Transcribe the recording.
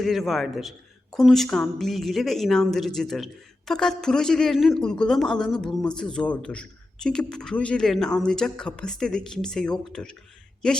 Vardır. Konuşkan, bilgili ve inandırıcıdır. Fakat projelerinin uygulama alanı bulması zordur. Çünkü projelerini anlayacak kapasitede kimse yoktur.